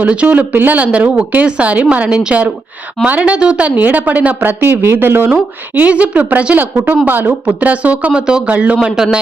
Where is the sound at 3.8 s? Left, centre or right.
Right.